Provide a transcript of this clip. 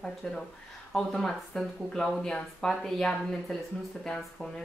Face rău. Automat, stând cu Claudia în spate, ea, bineînțeles, nu stătea în scaunel.